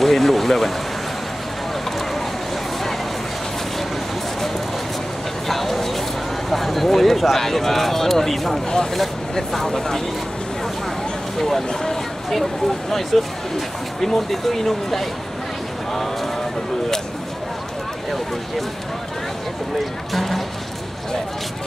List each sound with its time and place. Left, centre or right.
0.0 s speech: centre
1.9 s a sound: centre
5.5 s a sound: centre
7.3 s speech: centre
9.7 s speech: centre
11.3 s speech: centre
20.1 s speech: centre